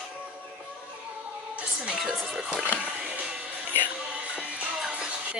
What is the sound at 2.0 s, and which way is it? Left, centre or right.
Speech, centre.